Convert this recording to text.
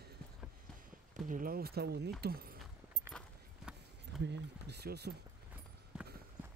Pero el lago está bonito. Está bien precioso.